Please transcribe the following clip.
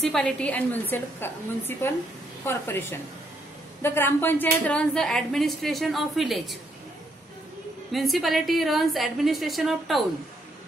Municipality and municipal corporation. The Gram Panchayat runs the administration of village. Municipality runs administration of town.